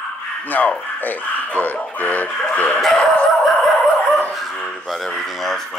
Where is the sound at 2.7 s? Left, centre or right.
Centre.